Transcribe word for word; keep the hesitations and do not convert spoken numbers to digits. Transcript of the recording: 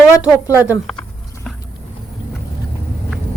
Kova topladım.